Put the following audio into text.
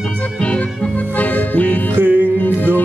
We think.